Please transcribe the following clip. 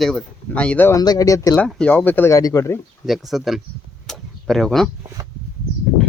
ನಾ ಇದೇ ಒಂದೇ ಗಾಡಿ ಹತ್ತಿಲ್ಲ, ಯಾವ ಬೇಕಾದ ಗಾಡಿ ಕೊಡ್ರಿ, ಜಗ್ಸತ್ತೇನೆ. ಬರ್ರಿ ಹೋಗೋಣ.